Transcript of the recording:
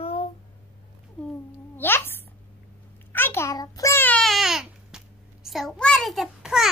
Yes, I got a plan. So what is the plan?